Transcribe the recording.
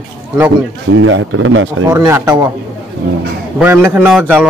Nokni. Phungni 8ta na sari? Horni 8ta o. Bo emne kheno jal.